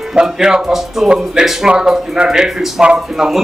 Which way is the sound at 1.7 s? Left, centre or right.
Centre.